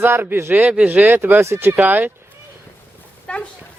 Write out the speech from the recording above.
Назар, біжи, біжи, тебе всі чекають. Там.